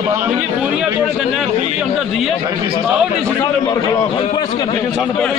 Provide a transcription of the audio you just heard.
मिगी पूरियां थुआढ़े कन्नै पूरी हमदर्दी ऐ। आओ डीसी साहब, रिक्वेस्ट करदे। लेकिन सानूं पता।